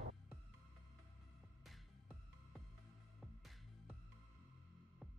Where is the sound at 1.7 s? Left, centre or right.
Centre.